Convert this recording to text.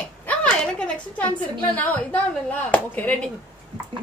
எனக்கு next chance இருக்குல்ல, நான் இதான் இல்ல. Okay, ready.